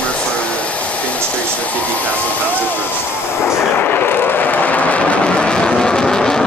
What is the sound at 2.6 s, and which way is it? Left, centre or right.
Speech, left.